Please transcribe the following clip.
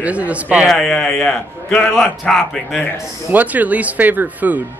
This is the spot. Yeah. Good luck topping this. What's your least favorite food?